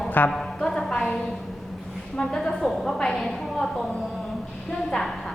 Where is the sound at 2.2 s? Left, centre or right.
Centre.